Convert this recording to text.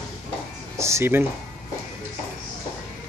Sieben.